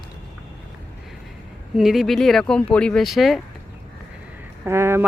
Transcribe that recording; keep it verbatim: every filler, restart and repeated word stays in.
নিরিবিলি এরকম পরিবেশে।